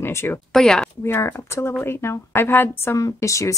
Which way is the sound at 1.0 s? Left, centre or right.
Left.